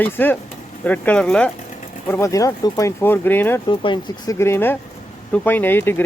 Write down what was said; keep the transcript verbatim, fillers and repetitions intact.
Size red கலரில். அப்புறம் பார்த்தீங்கன்னா two point four green, two point six green, two point eight.